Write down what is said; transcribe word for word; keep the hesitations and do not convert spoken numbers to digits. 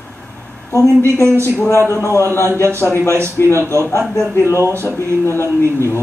Kung hindi kayo sigurado na wala nandyan sa Revised Penal Code, under the law, sabihin na lang ninyo.